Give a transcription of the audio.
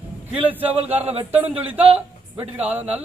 கீழ சேவல்காரனை வெட்டணும்னு சொல்லி தான் வெட்டிருக்காங்க. நல்ல.